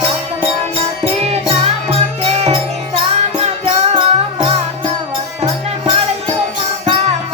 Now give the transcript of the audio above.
નથી નામ કે નિશાન જો, માનવ તન મળ્યું.